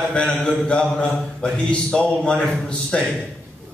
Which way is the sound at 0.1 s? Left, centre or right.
Centre.